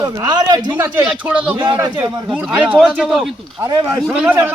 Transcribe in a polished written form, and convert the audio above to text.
আরে ঠিক আছে, ছড়ে দেবো। ঠিক আছে। আমি বলছি তো। আরে ভাই। তোমাদের।